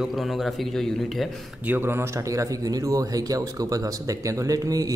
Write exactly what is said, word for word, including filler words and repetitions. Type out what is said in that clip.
जियोक्रोनोग्राफिक जो यूनिट है, जियोक्रोनोस्ट्रैटिग्राफिक यूनिट, वो है क्या, उसके ऊपर थोड़ा सा देखते हैं। तो let me.